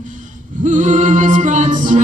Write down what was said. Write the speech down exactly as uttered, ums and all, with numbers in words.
Whose broad stripes.